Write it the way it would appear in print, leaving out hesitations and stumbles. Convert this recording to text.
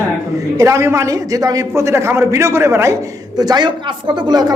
এটা আমি মানি, যেহেতু আমি প্রতিটা খামারে ভিডিও করে বেড়াই। তো যাই হোক, আজ কতগুলো?